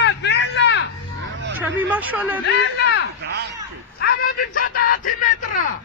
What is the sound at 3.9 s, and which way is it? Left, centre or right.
Speech, left.